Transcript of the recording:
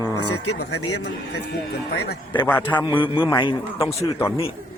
เศรษฐกิจบ่ค่อยดี มันค่อยถูกเกินไปนะ แต่ว่าถ้ามือใหม่ต้องซื้อต๋อนนี้